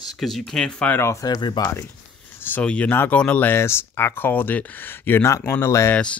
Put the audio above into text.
Because you can't fight off everybody. So you're not going to last. I called it. You're not going to last.